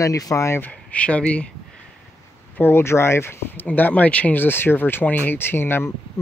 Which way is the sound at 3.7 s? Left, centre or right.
Left.